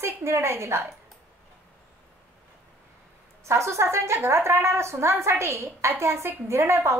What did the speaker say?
निर्णय दिला आहे. सासू सासऱ्यांच्या घरात राहणाऱ्या सुनांसाठी ऐतिहासिक निर्णय पाहू.